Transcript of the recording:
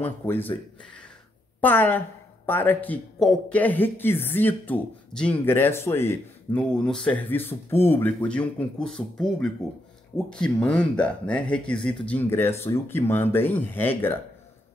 Uma coisa aí. Para que qualquer requisito de ingresso aí no serviço público, de um concurso público, o que manda, né, requisito de ingresso e o que manda em regra,